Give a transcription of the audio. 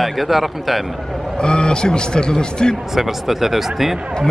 قد الرقم تاع عمي؟ 0663 0663.